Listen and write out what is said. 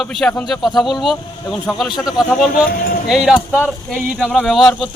অফিসে এখন যে কথা বলবো এবং সকলের সাথে কথা বলবো। এই রাস্তার এই ইট আমরা ব্যবহার করতে।